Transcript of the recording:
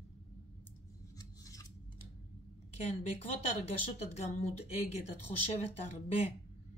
כן, בעקבות הרגשות את גם מודאגת, את חושבת הרבה.